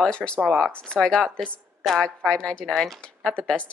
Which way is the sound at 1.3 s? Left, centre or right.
Left.